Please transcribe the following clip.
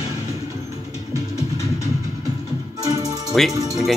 Oui, j'ai gagné.